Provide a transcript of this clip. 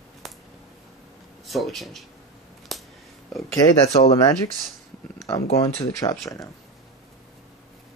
Soul Exchange. Okay, that's all the magics. I'm going to the traps right now.